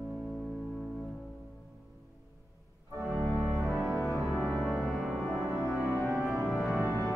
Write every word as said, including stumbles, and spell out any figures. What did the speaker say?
(no speech)